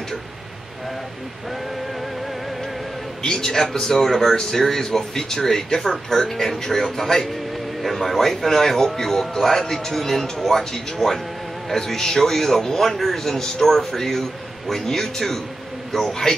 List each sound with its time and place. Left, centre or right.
3.3 s a man's voice: left
7.8 s speech: centre